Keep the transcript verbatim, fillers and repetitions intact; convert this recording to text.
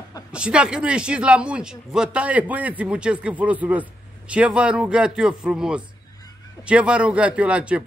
Și dacă nu ieșiți la munci, vă taie băieții, muncesc în folosul vostru. Ce v-am rugat eu frumos? Ce v-am rugat eu la început?